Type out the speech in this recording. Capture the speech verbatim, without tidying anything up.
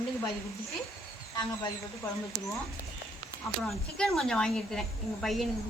ஃப்ரெண்டுக்கு பாதி கொடுத்துட்டு நாங்கள் பாதி போட்டு குழம்பு வச்சுருவோம். அப்புறம் சிக்கன் கொஞ்சம் வாங்கியிருக்கிறேன் எங்கள் பையனுக்கு.